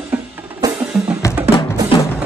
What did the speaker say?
(no speech)